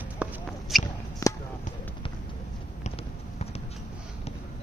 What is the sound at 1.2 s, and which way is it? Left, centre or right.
Basketball bounce, centre.